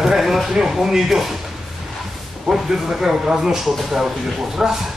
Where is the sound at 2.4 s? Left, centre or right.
Centre.